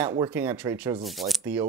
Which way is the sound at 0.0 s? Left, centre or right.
Centre.